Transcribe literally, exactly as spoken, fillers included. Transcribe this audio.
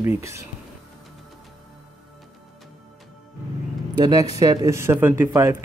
Weeks. The next set is seventy-five.